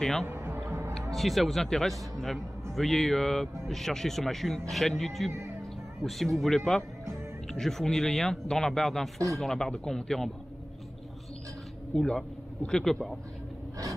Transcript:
Si ça vous intéresse, veuillez chercher sur ma chaîne YouTube, ou si vous ne voulez pas, je fournis le lien dans la barre d'infos ou dans la barre de commentaires en bas. Ou là, ou quelque part.